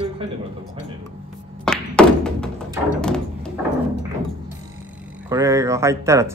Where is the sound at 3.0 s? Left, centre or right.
Centre.